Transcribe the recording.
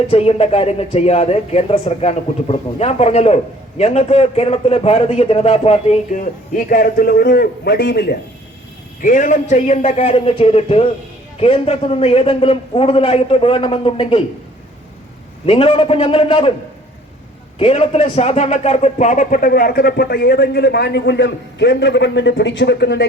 ചെയ്യേണ്ട കാര്യങ്ങൾ ചെയ്യാതെ കേന്ദ്ര സർക്കാരിനെ കുറ്റപ്പെടുത്തുന്നു. ഞാൻ പറഞ്ഞല്ലോ, ഞങ്ങൾക്ക് കേരളത്തിലെ ഭാരതീയ ജനതാ പാർട്ടിക്ക് ഈ കാര്യത്തിൽ ഒരു മടിയുമില്ല. കേരളം ചെയ്യേണ്ട കാര്യങ്ങൾ ചെയ്തിട്ട് കേന്ദ്രത്തിൽ നിന്ന് ഏതെങ്കിലും കൂടുതലായിട്ട് വേണമെന്നുണ്ടെങ്കിൽ നിങ്ങളോടൊപ്പം ഞങ്ങളുണ്ടാകും. കേരളത്തിലെ സാധാരണക്കാർക്ക്, പാവപ്പെട്ടവർ അർഹതപ്പെട്ട ഏതെങ്കിലും ആനുകൂല്യം കേന്ദ്ര ഗവൺമെന്റ് പിടിച്ചു വെക്കുന്നുണ്ടെങ്കിൽ.